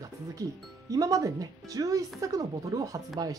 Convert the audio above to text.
が続き、今までにね、11作のボトルを発売し